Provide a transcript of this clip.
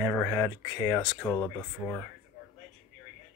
Never had Chaos Cola before.